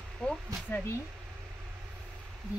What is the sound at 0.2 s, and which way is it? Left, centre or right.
Speech, centre.